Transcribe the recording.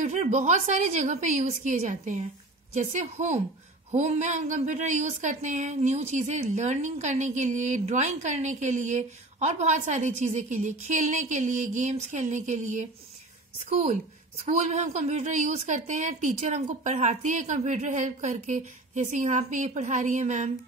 Computer बहुत सारी जगह पे यूज़ किए जाते हैं, जैसे होम में हम कंप्यूटर यूज़ करते हैं न्यू चीज़ें लर्निंग करने के लिए, ड्राइंग करने के लिए और बहुत सारी चीज़ें के लिए, खेलने के लिए, गेम्स खेलने के लिए। स्कूल में हम कंप्यूटर यूज़ करते हैं, टीचर हमको पढ़ाती है कंप्यूटर हेल्प करके, जैसे यहाँ पे ये पढ़ा रही है मैम।